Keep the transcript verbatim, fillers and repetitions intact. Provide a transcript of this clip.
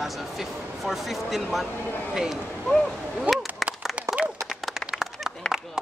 As a fif- for fifteen month pay. Thank God.